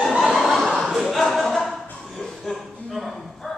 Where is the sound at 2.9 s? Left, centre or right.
Centre.